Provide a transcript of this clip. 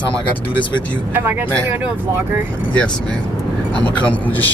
Time I got to do this with you. Am I gonna turn you into a vlogger? Yes, man. I'm gonna come and just.